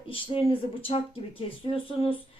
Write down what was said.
İşlerinizi bıçak gibi kesiyorsunuz.